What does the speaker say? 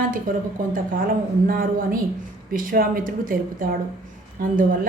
కొరకు కొంతకాలము ఉన్నారు అని విశ్వామిత్రుడు తెలుపుతాడు. అందువల్ల.